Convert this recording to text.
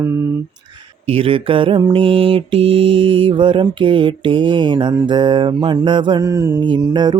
இரு கரம் நீட்டி வரம் கேட்டேன் அந்த மன்னவன் இன்னருள்.